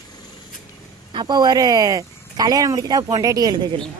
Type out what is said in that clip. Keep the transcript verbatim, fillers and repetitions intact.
அப்போ ஒரு கல்யாணம் முடிச்சுட்டா பொண்டாட்டி எழுத சொல்லுங்க.